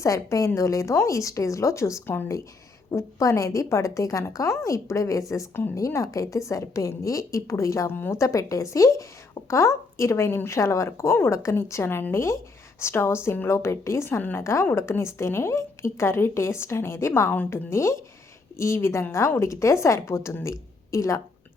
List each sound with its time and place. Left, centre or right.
0.0 s speech: left
2.0 s speech: left
2.9 s speech: left